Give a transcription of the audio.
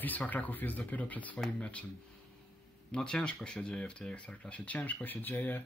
Wisła Kraków jest dopiero przed swoim meczem. No ciężko się dzieje w tej Ekstraklasie, ciężko się dzieje.